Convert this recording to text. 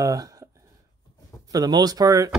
For the most part,